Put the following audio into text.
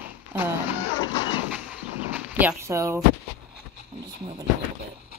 Yeah, so I'm just moving a little bit.